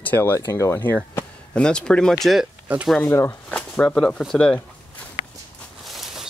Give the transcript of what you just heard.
Tail light can go in here. And that's pretty much it. That's where I'm gonna wrap it up for today.